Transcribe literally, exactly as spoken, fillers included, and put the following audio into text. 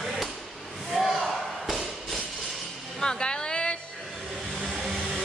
Come on, Kylish.